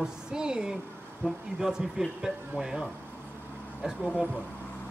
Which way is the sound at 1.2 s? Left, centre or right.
Right.